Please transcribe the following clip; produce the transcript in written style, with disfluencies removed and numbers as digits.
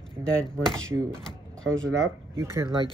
And then once you close it up, you can like